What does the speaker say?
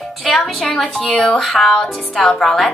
Today I'll be sharing with you how to style bralettes.